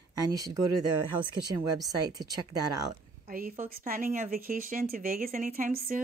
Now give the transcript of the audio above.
And you should go to the Hell's Kitchen website to check that out. Are you folks planning a vacation to Vegas anytime soon?